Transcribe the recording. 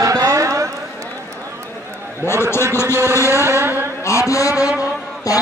बहुत अच्छी कुश्ती हो रही है। आप लोग।